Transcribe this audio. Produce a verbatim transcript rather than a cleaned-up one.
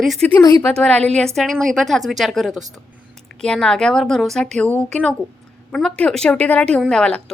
परिस्थिती महिपतवर आलेली असते आणि महिपत हाच विचार करत असतो की या नाग्यावर भरोसा ठेवू की नको, पण मग ठेव शेवटी त्याला ठेवून द्यावा लागतो.